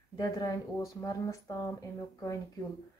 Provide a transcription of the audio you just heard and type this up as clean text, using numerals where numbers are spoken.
دٮ۪درانہِ اوس مرنس تام اَمیُک کانہِ کیُل۔